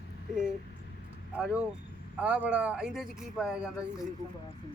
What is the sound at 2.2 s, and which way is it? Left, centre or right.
Speech, centre.